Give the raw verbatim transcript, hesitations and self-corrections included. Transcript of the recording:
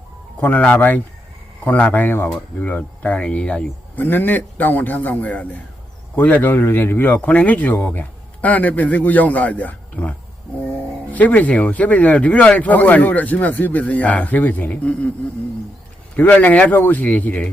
ခုနှစ်လပိုင်းခုနှစ်လပိုင်းထဲမှာပေါ့ဒီတော့တက်ကနေရေးသားယူ ဘယ်နှစ်နှစ်တာဝန်ထမ်းဆောင်ခဲ့ရလဲ ကိုးဆယ့်သုံးဆိုလို့ချင်းဒီပြီးတော့ခုနှစ်နှစ်ကျော်ပေါ့ဗျာ အဲ့ဒါနဲ့ပင်စင်ကိုရောင်းစားကြ ဒီမှာ ဩ စိတ်ပင်စင်ကိုစိတ်ပင်စင်ဒီပြီးတော့ထွက်ဖို့က ဟုတ်တော့ရှင်မဆေးပင်စင်ရ အာစိတ်ပင်စင်လေ อืมอืมอืม ဒီပြီးတော့နိုင်ငံခြားထွက်ဖို့စီစဉ်ရှိတယ်။